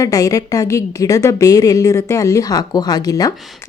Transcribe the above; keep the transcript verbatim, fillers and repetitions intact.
ಡೈರೆಕ್ಟಾಗಿ ಗಿಡದ ಬೇರು ಎಲ್ಲಿರುತ್ತೆ ಅಲ್ಲಿ ಹಾಕೋ ಹಾಗಿಲ್ಲ.